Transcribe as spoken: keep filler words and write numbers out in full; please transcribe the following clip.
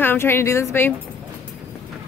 How I'm trying to do this, babe?